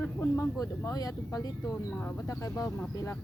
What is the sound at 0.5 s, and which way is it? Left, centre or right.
Speech, left.